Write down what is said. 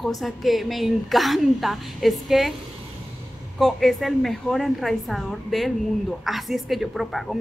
Cosa que me encanta es que es el mejor enraizador del mundo. Así es que yo propago.